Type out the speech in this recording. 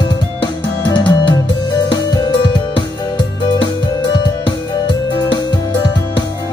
(no speech)